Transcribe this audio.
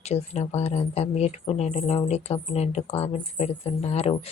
చూసిన వారంతా beautiful and lovely couple అంటూ కామెంట్స్ పెడుతున్నారు.